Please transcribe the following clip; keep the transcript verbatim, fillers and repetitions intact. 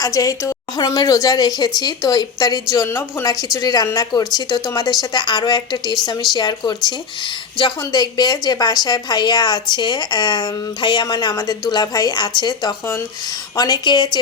যেহেতু মহরমের রোজা রেখেছি, তো ইফতারির জন্য ভুনা খিচুড়ি রান্না করছি। তো তোমাদের সাথে আরও একটা টিপস আমি শেয়ার করছি। যখন দেখবে যে বাসায় ভাইয়া আছে, ভাইয়া মানে আমাদের দুলাভাই আছে, তখন অনেকে।